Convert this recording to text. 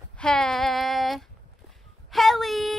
Helly!